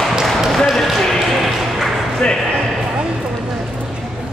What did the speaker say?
17-6.